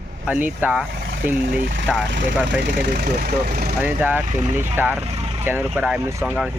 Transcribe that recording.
અનિતા ટીમલી star. એકવાર ફરીથી કહી દઉં દોસ્તો, અનિતા ટીમલી સ્ટાર ચેનલ ઉપર આ એમનું સોંગ આવે છે.